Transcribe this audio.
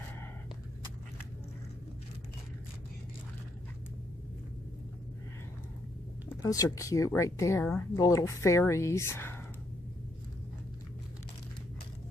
Those are cute right there, the little fairies.